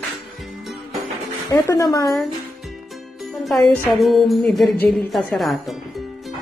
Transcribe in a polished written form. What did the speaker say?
Eto naman tayo sa room ni Virgilita Serrato.